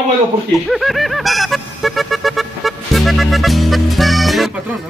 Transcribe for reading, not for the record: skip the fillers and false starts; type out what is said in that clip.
Vuelvo por ti. El patrón.